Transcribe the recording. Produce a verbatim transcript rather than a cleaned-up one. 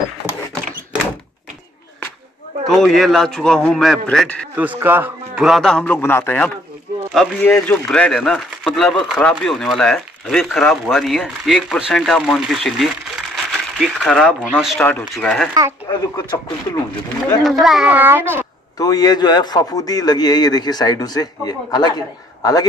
तो ये ला चुका हूँ मैं ब्रेड, तो उसका बुरादा हम लोग बनाते हैं अब। अब ये जो ब्रेड है ना, मतलब ख़राब भी होने वाला है, अभी ख़राब हुआ नहीं है, एक परसेंट आप मान के चलिए कि ख़राब होना स्टार्ट हो चुका है। तो ये जो है फफूंदी लगी है, ये देखिए साइडों से, ये हालांकि हालांकि।